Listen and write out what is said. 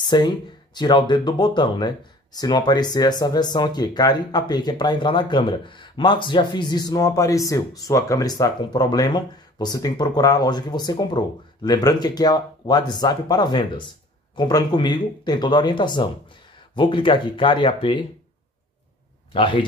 Sem tirar o dedo do botão, né? Se não aparecer essa versão aqui, Care AP, que é para entrar na câmera. Marcos, já fiz isso, não apareceu. Sua câmera está com problema, você tem que procurar a loja que você comprou. Lembrando que aqui é o WhatsApp para vendas. Comprando comigo, tem toda a orientação. Vou clicar aqui, Care AP, a rede.